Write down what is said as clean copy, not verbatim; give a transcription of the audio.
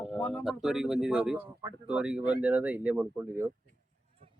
10:30ಗೆ ಬಂದಿದ್ದೇವೆ ರೀ. 10:30ಗೆ ಬಂದು ಏನದ ಇಲ್ಲೇ ಮನ್ಕೊಂಡಿದ್ದೇವೆ.